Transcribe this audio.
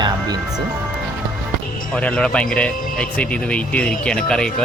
Ambience. ഒരാളിവിടെ ഭയങ്കര excite ചെയ്ത് wait ചെയ്തിരിക്കുകയാണ് കറിയൊക്കെ.